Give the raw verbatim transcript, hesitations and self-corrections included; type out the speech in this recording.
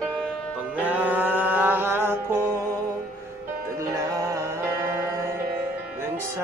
Pangako taglay ng.